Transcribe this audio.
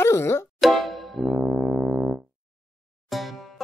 る？